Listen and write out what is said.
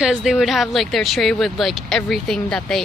Because they would have like their tray with like everything that they